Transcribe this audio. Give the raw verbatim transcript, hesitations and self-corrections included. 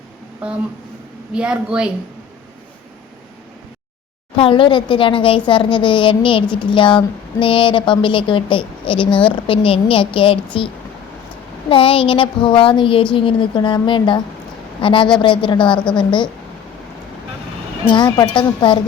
അപ്പം V are going. പള്ളൂരെത്തിയിട്ടാണ് guys അറിഞ്ഞത് എണ്ണ അടിച്ചിട്ടില്ല. നേരെ പമ്പിലേക്ക് വിട്ട് ഒരു നൂറ് പിന്നെ എണ്ണയാക്കി അടിച്ച് ഞാൻ ഇങ്ങനെ പോവാന്ന് വിചാരിച്ചു ഇങ്ങനെ നിൽക്കണം. അമ്മയുണ്ടോ അനാഥ പ്രയത്നോട് നടക്കുന്നുണ്ട്. ഞാൻ പെട്ടെന്ന് പരതി.